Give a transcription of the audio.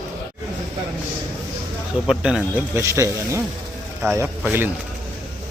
Super 10 అండి, బెస్టే, కానీ కాయ పగిలింది.